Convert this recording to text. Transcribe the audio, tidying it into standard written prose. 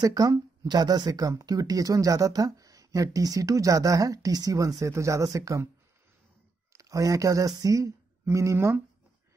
से कम, ज़्यादा से कम, क्योंकि TH1 ज़्यादा था, यहाँ TC2 ज़्यादा है TC1 से, तो ज़्यादा से कम। और यहाँ क्या हो जाएगा, C minimum.